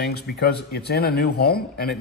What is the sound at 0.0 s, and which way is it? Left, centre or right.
Speech, left.